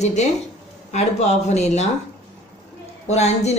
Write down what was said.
வச்சுட்டு அடுப்பு ஆஃப் பண்ணிடலாம். ஒரு 5.